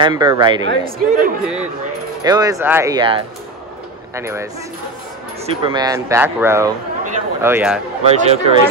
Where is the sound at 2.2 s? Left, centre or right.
Centre.